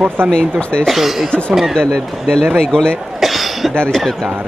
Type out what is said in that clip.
Comportamento stesso, e ci sono delle regole da rispettare.